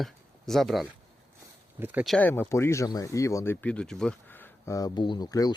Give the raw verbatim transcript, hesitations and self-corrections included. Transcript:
Забрали. Відкачаємо, поріжемо, і вони підуть в е, був нуклеус.